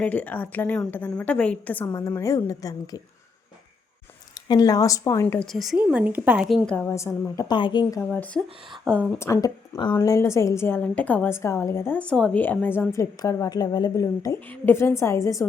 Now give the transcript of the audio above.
అట్లనే ఉంటుంది అనమాట. వెయిట్తో సంబంధం అనేది ఉండదు దానికి. And last point వచ్చేసి మనకి ప్యాకింగ్ కవర్స్ అనమాట. ప్యాకింగ్ కవర్స్ అంటే ఆన్లైన్లో సేల్ చేయాలంటే కవర్స్ కావాలి కదా. సో అవి అమెజాన్, ఫ్లిప్కార్ట్ వాటిలో అవైలబుల్ ఉంటాయి. Different sizes.